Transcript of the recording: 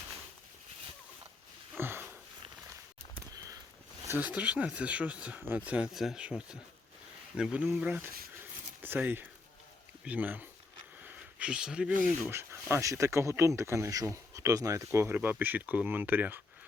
Це страшне, це що це? А це що це? Не будемо брати. Цей візьмемо. Що з грибів не дуже. А, ще такого тунтика знайшов. Хто знає такого гриба, пишіть в коментарях.